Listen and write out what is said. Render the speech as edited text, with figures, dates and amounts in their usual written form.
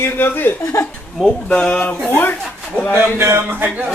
กินกันสิ มุกเดิม อุ้ย มุกเดิมเดิม